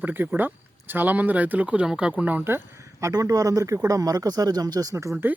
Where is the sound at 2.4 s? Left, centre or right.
Right.